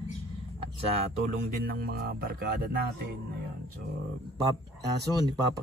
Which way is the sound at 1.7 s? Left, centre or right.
Right.